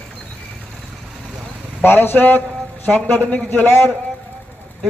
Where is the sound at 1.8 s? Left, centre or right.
Left.